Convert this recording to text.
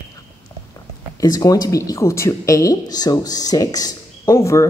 is going to be equal to A, so 6 over